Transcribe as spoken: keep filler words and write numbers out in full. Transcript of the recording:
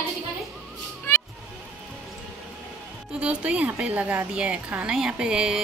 तो दोस्तों यहाँ पे लगा दिया है खाना। यहाँ पे।